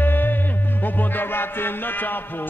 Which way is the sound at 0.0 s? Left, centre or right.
Left.